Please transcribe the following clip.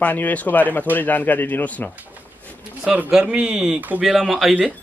पानी हो, यसको बारेमा थोरै जानकारी दिनुहोस् न। सर, गर्मीको बेलामा अहिले।